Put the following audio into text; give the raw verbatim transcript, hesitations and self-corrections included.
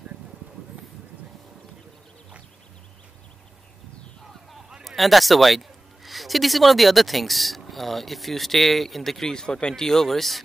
And that's the wide. See, this is one of the other things. Uh, if you stay in the crease for twenty overs,